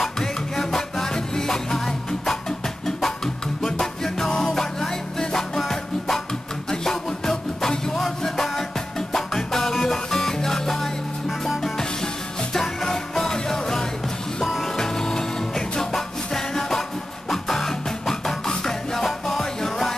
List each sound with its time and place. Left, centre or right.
0.0 s music: centre
3.6 s music: centre
14.8 s music: centre